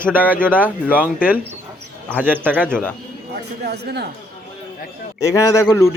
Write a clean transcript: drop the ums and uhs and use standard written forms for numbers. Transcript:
100 টাকা জোড়া, long tail 1000 টাকা জোড়া। এখানে দেখো।